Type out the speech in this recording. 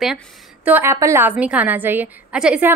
हैं, तो एप्पल लाजमी खाना चाहिए। अच्छा, इसे हम।